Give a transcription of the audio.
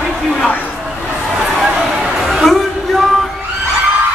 ให้คิวหน่อย สุดยอด